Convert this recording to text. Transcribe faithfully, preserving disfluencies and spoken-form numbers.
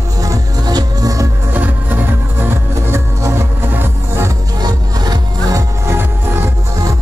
(no speech)